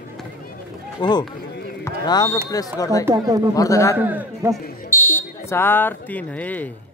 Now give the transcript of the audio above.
ओहो, राम्रो प्लेस गर्दै बर्दघाट 4-3 है।